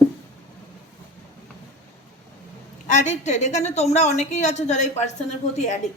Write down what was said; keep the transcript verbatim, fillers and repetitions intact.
Addicted. এখানে তোমরা অনেকেই আছো যারা এই পার্সনের প্রতি অ্যাডিক্টেড।